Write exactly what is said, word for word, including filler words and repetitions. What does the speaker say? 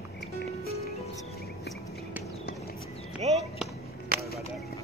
Nope. Sorry about that.